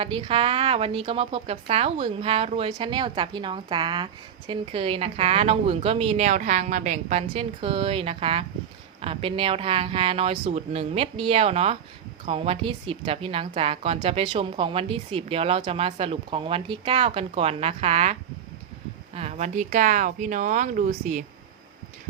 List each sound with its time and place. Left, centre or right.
0.0 s a woman's voice: right